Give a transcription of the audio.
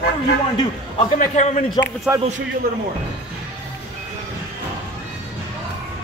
Whatever you want to do. I'll get my cameraman to jump inside. We'll show you a little more.